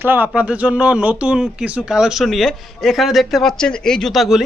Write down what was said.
আসলাম আপনাদের জন্য নতুন কিছু কালেকশন নিয়ে। এখানে দেখতে পাচ্ছেন এই জুতাগুলি।